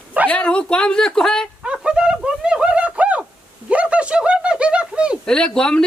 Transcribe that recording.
ઘેર હું કોમ છે કોઈ? આખો દાડો ગોમની હોય રાખો, ઘેર કશી હોય નહીં રાખવી. એટલે ગોમની.